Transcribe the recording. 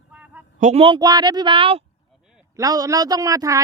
6 โมงกว่าได้พี่บ่าว เราต้องมาถ่าย